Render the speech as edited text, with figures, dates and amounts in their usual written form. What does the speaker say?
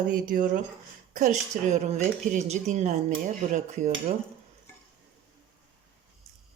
Ediyorum. Karıştırıyorum ve pirinci dinlenmeye bırakıyorum.